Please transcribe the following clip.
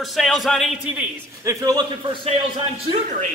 Sales on ATVs, if you're looking for sales on junior